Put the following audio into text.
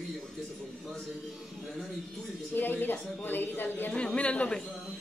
Mira ahí, mira, cómo le grita al Diana. Mira, mira el López.